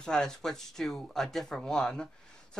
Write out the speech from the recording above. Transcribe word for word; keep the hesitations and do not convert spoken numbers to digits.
So I had to switch to a different one. So.